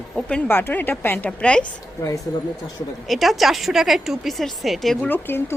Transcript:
Open button, এটা প্যান্টটা। Price? Price হলো আপনার 400 টাকা। এটা 400 টাকায় টু পিসের সেট। এগুলো কিন্তু।